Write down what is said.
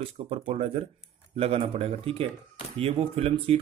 इसके ऊपर पोलराइजर लगाना पड़ेगा, ठीक है। ये वो फिल्म सीट।